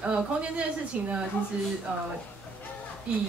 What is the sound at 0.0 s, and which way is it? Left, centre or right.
A woman's voice, right.